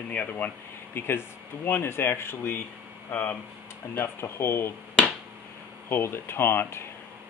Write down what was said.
In the other one, because the one is actually enough to hold it taut.